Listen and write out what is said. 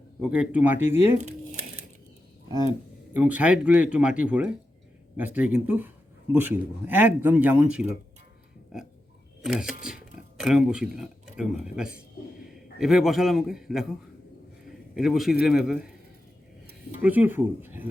ওকে একটু মাটি দিয়ে এবং সাইডগুলো একটু মাটি ভরে গাছটাকে কিন্তু বসিয়ে দেবো, একদম যেমন ছিল, জাস্ট এরকম বসিয়ে দিলাম, এরকমভাবে ব্যাস এভাবে বসালাম ওকে। দেখো এটা বসিয়ে দিলাম এভাবে, প্রচুর ফুল।